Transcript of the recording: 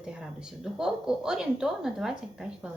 Градусів духовку орієнтовно 25 хвилин.